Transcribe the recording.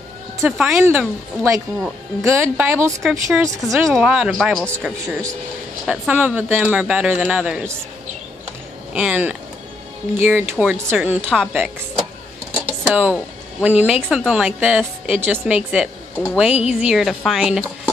To find the, like, good Bible scriptures, because there's a lot of Bible scriptures, but some of them are better than others and geared towards certain topics. So when you make something like this, it just makes it way easier to find.